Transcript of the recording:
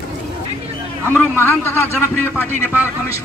हाम्रो महान तथा जनप्रिय पार्टी नेपाल कम्युनिस्ट।